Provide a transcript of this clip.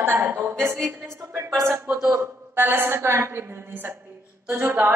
है तो ऑब्वियसली इतने स्टूपिड पर्सन को तो पैलेस में तो एंट्री मिल नहीं सकती। तो जो गार्ड।